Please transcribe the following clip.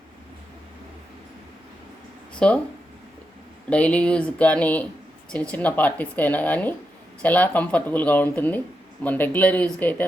So daily use కానీ చిన్న చిన్న పార్టీస్కైనా కానీ చాలా కంఫర్టబుల్గా ఉంటుంది. మన రెగ్యులర్ యూజ్కి అయితే.